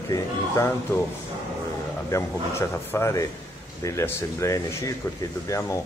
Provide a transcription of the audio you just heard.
Che intanto abbiamo cominciato a fare delle assemblee nei circoli che dobbiamo.